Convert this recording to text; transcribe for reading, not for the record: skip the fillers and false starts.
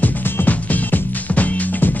(no speech)